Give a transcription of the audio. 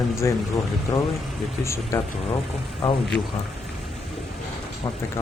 Бензин 2-літровий 2005 року, Аудюха. От така.